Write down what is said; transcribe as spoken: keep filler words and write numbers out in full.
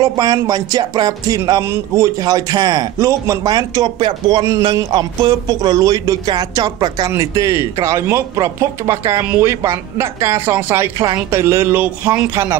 បានបញ្ជាក់ប្រាប់ ធី អិន អឹម រួចហើយថា លោកមិនបានជាប់ពាក់ព័ន្ធនឹងអំពើពុករលួយដោយការចោទប្រកាន់នេះទេ។ ក្រោយមកប្រភពច្បាស់ការមួយបានដាក់ការសង្ស័យខ្លាំងទៅលើលោកហង្សផាណា